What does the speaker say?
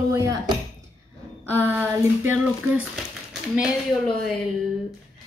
Voy a limpiar lo que es medio lo del.